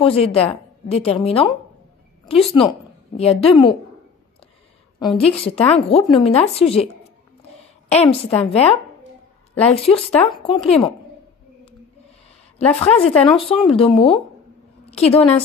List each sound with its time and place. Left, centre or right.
0.0 s a woman's voice: centre
5.7 s a woman's voice: centre
7.9 s a woman's voice: centre
12.5 s a woman's voice: centre